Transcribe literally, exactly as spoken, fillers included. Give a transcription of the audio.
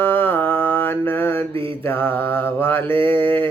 દીધા વાલે.